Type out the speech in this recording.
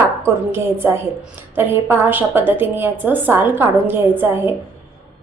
काप करून घ्यायचं आहे. तर हे पहा, अशा पद्धतीने याचं साल काढून घ्यायचं आहे.